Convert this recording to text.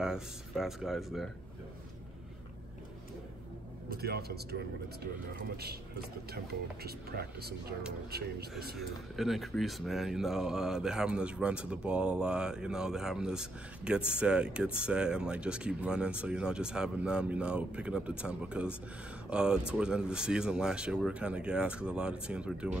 Fast, fast guys there. With the offense doing what it's doing now, how much has the tempo of just practice in general changed this year? It increased, man. You know, they're having this run to the ball a lot. You know, they're having this get set, get set, and like just keep running. So, you know, just having them, you know, picking up the tempo because towards the end of the season last year, we were kind of gassed because a lot of teams were doing